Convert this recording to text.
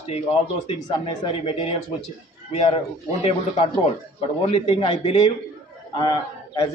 All those things, unnecessary materials which we are won't able to control. But only thing I believe, as